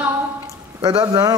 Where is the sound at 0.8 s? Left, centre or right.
Right.